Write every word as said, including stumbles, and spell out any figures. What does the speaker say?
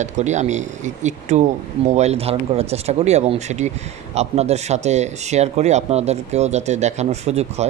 করি, আমি একটু মোবাইলে ধারণ করার চেষ্টা করি এবং সেটি আপনাদের সাথে শেয়ার করি, আপনাদেরকেও যাতে দেখানোর সুযোগ হয়।